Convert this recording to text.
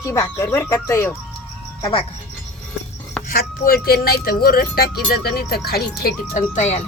ही भाकर बरं का तय हा बघा, हात पोळते नाही तर वरच टाकी जात, नाही तर खाली खेटीत तयाला.